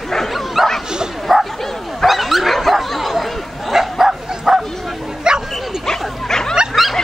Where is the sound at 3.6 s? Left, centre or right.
Centre.